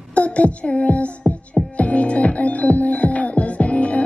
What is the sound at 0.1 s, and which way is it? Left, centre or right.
Music, left.